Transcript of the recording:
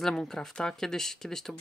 Z Lemoncrafta. Kiedyś to